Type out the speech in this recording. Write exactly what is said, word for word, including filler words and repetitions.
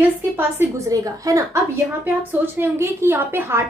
के पास से गुजरेगा, है ना। अब यहाँ पे आप सोच रहे होंगे कि यहाँ पे हार्ट।